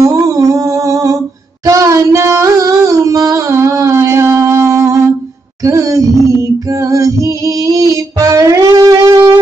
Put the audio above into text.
का नाम आया कहीं कहीं पर।